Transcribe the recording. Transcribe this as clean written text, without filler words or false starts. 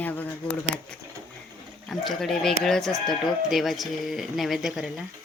हा बघा गोड भात. आमच्याकडे वेगळंच असतं टोप देवाचे नैवेद्य करायला.